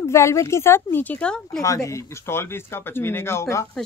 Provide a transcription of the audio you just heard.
Velvet के साथ नीचे का। हाँ जी, स्टॉल भी इसका पश्मीने का होगा।